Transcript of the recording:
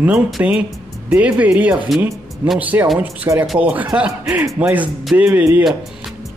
Não tem, deveria vir, não sei aonde que os caras iam colocar, mas deveria.